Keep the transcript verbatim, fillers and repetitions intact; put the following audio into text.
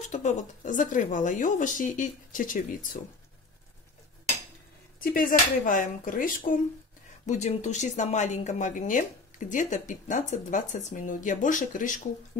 Чтобы вот закрывала и овощи, и чечевицу. Теперь закрываем крышку. Будем тушить на маленьком огне где-то пятнадцать-двадцать минут. Я больше крышку.